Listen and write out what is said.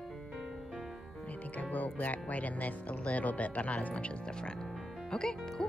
I think I will widen this a little bit, but not as much as the front. Okay, cool.